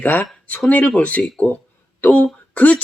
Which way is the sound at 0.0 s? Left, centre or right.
Left.